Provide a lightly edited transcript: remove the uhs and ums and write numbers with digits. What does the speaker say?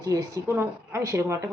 এসেছি, কোনো আমি সেরকম একটা।